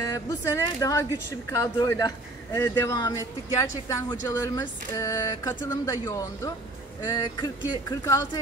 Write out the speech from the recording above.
Bu sene daha güçlü bir kadroyla devam ettik. Gerçekten hocalarımız katılım da yoğundu. 40, 46.